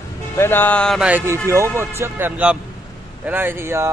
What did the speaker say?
Bên này thì thiếu một chiếc đèn gầm. Cái này thì.